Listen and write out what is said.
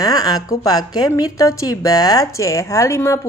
Aku pakai Mitochiba CH50.